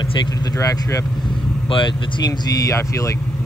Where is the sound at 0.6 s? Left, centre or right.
Left.